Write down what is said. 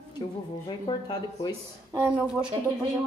Que o vovô vai cortar depois. É, meu avô acho que depois.